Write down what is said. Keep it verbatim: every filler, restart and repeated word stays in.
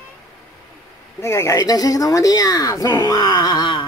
Nagagalit na siya sa Diaz.